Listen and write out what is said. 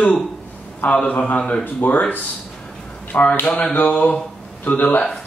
2 out of 100 words are gonna go to the left.